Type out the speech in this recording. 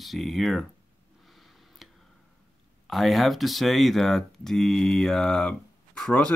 See here. I have to say that the process.